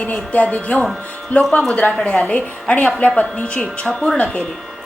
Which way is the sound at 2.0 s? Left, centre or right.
Left.